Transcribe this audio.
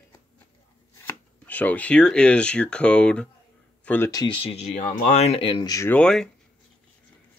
So here is your code for the TCG Online. Enjoy.